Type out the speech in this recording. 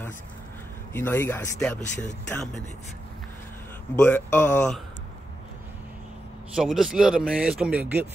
You know, he got to establish his dominance. But, so with this litter, man, it's gonna be a good